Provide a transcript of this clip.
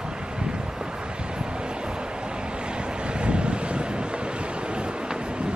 (no speech)